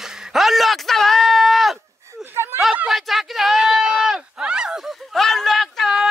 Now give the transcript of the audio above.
हो लोक सब हो कोई चाकरी हो लोक सब।